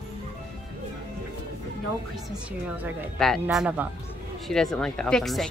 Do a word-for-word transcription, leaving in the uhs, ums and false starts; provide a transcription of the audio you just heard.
No Christmas cereals are good. Bet. None of them. She doesn't like the Elf on the Fix it.